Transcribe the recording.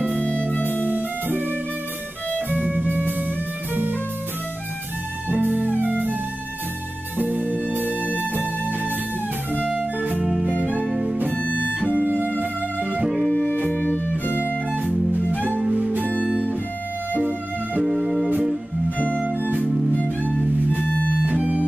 (no speech)